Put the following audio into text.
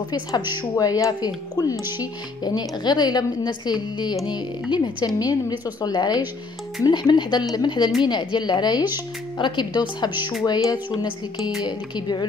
فيه صحاب الشوايه، فيه كل شيء. يعني غير الا الناس اللي مهتمين ملي توصلوا للعرايش من حدا الميناء ديال العرايش راه كيبداو صحاب الشوايات والناس اللي كيبيعوا.